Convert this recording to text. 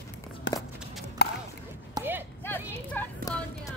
Yeah, you try to slow down.